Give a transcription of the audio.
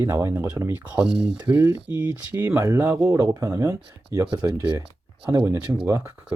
나와 있는 것처럼 이 건들이지 말라고 라고 표현하면 이 옆에서 이제 화내고 있는 친구가 크크크.